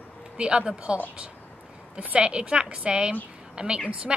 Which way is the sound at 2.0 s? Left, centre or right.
Right.